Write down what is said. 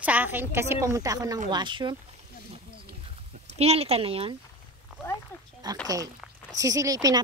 Sa akin kasi pumunta ako ng washroom. Pinalitan na yon? Okay. Sisilipin.